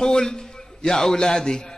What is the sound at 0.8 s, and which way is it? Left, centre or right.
Speech, centre.